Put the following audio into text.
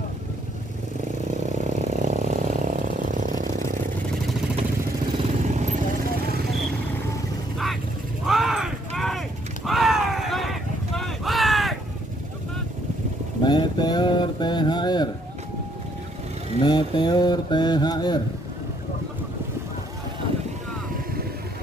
Meteor THR. Meteor THR.